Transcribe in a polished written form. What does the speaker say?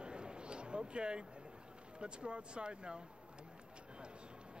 Okay, let's go outside now.